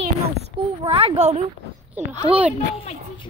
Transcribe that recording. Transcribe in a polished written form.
Ain't no school where I go to. It's in the hood. I don't even know my teacher.